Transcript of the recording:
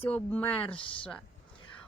Обмерша.